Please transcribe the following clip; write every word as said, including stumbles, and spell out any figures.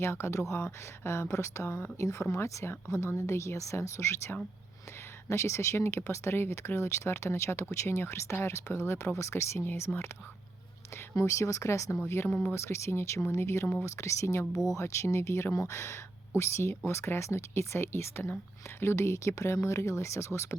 Ніяка друга е, просто інформація, вона не дає сенсу життя. Наші священники-пастори відкрили четвертий начаток учення Христа і розповіли про Воскресіння із мертвих. Ми всі воскреснемо, віримо ми в Воскресіння, чи ми не віримо в Воскресіння в Бога, чи не віримо. Усі воскреснуть, і це істина. Люди, які примирилися з Господом.